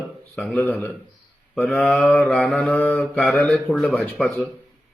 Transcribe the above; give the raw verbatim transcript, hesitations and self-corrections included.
चांगलं झालं, पण अं, राणानं कार्यालय फोडलं भाजपाचं.